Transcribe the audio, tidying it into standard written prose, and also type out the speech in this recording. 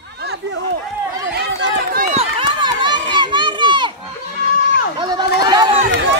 ¡Vamos, viejo! ¡Vamos, amarre, amarre! ¡Dale, dale, dale!